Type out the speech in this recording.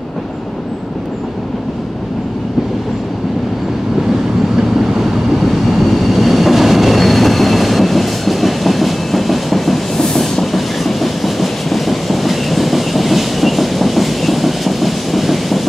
(no speech)